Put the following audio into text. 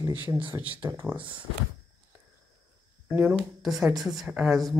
Switch that was. And you know, this headset has